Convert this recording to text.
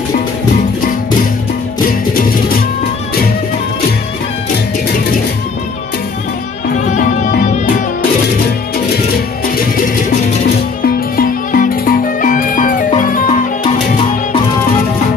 (no speech)